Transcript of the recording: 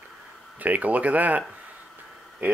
Take a look at that.